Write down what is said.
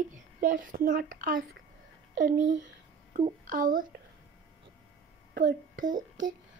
Let's not ask any to our birthday.